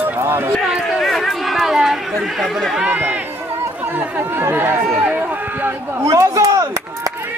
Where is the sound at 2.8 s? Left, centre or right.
Right.